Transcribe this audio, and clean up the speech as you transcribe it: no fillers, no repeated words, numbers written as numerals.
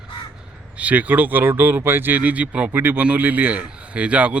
शेकडो करोडो रुपयाची यांनी जी प्रॉपर्टी बनवलेली आहे, ह्याच्या अगोदर.